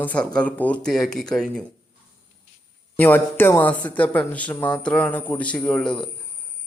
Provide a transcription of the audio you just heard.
സർക്കാർ പൂർത്തിയാക്കി കഴിഞ്ഞു. ഇനി ഒറ്റ മാസത്തെ പെൻഷൻ മാത്രമാണ് കുടിശ്ശികയുള്ളത്.